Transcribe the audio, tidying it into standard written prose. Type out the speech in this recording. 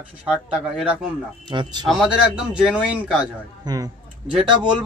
160 টাকা এরকম না। আচ্ছা। আমাদের একদম জেনুইন কাজ হয়। যেটা বলবো।